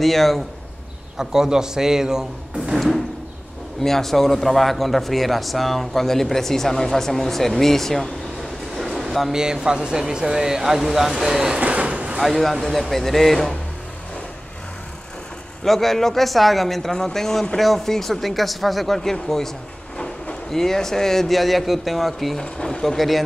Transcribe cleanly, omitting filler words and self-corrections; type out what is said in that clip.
Dia eu acordo cedo, minha sogra trabalha com refrigeração, quando ele precisa nós fazemos um serviço. Também faço serviço de ajudante de pedreiro. Lo que salga, mientras não tenha um emprego fixo, tem que fazer qualquer coisa. E esse é o dia a dia que eu tenho aqui. Eu estou querendo.